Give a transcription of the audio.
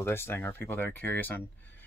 This thing, or people that are curious on